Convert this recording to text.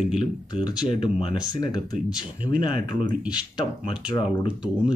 എങ്കിലും തീർച്ചയായിട്ടും മനസ്സിനകത്ത് ജെനുവിനായിട്ടുള്ളൊരു ഇഷ്ടം മറ്റൊരാളോട് തോന്നുക.